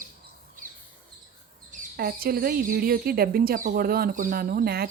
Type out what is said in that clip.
యాక్చువల్గా ఈ వీడియోకి డబ్బింగ్ చెప్పకూడదు అనుకున్నాను.